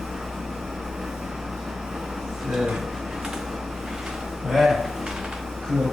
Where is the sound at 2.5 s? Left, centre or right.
Centre.